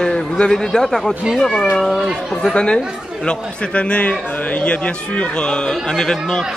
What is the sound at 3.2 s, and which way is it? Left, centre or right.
A man's voice, left.